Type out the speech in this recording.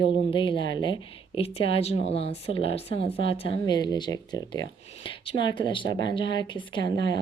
Yolunda ilerle. İhtiyacın olan sırlar sana zaten verilecektir diyor. Şimdi arkadaşlar, bence herkes kendi hayatı.